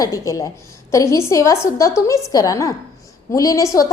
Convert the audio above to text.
केलाय, तर ही सेवासुद्धा तुम्हीच करा ना. मुलीने स्वतः.